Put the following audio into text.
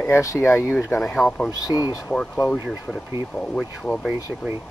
SEIU is going to help them seize foreclosures for the people, which will basically